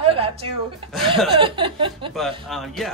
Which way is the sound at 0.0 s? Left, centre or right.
Centre.